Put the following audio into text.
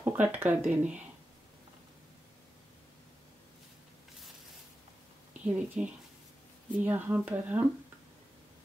को कट कर देने हैं। ये देखिए यहाँ पर हम।